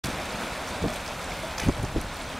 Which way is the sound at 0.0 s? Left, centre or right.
Centre.